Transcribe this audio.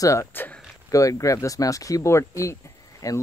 Sucked. Go ahead and grab this mouse keyboard, eat, and